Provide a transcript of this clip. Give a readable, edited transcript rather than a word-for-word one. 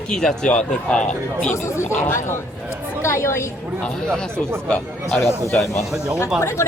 キザチはデカいいですか？二日酔い。ああ、そうですか。ありがとうございます。これこれ。